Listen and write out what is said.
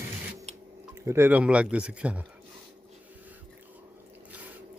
এটা এরকম লাগতেছে।